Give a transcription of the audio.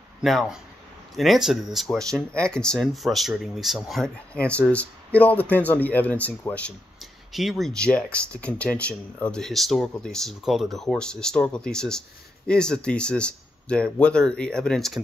Now, in answer to this question, Atkinson, frustratingly somewhat, answers, it all depends on the evidence in question. He rejects the contention of the historical thesis. We call it the historical thesis, is the thesis that whether the evidence